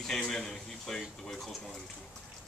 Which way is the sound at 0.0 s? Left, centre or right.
Centre.